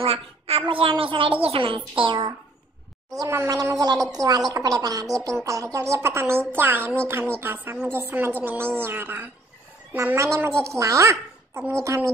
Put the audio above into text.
आप मुझे हमेशा लड़की समझते हो। ये मम्मा ने मुझे लड़की वाले कपड़े पहना दिए पिंक कलर के, और ये पता नहीं क्या है मीठा मीठा सा, मुझे समझ में नहीं आ रहा। मम्मा ने मुझे खिलाया तो मीठा मीठा।